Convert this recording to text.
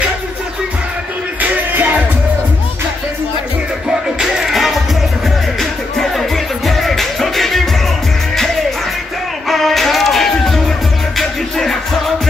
Don't get me wrong, man. I ain't dumb, man. If you do it for yourself, you should have some.